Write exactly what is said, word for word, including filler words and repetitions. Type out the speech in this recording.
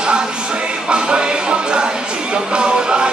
汗水换辉煌战绩，来。